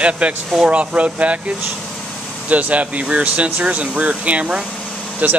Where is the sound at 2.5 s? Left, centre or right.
Right.